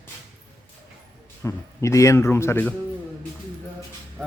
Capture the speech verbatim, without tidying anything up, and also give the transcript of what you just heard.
ಹ್ಞೂ ಇದು ಏನು ರೂಮ್ ಸರ್ ಇದು? This is the.